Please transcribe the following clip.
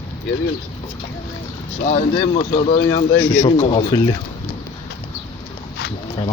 Geliyorum. Sahildeyim, motorların yanındayım. Geleyim Şu çok mi? afilli. Fena.